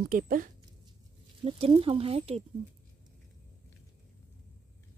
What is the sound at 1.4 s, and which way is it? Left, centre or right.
Speech, right.